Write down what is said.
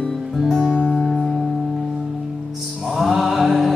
Smile.